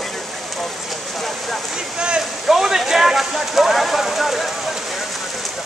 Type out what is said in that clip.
Go with it, Jack.